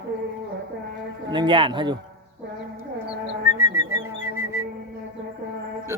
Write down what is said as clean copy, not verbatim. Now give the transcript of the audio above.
ยังย่านเขาอยู่